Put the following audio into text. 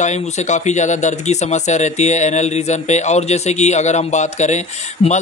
Time उसे काफ़ी ज़्यादा दर्द की समस्या रहती है एनल रीजन पे। और जैसे कि अगर हम बात करें मल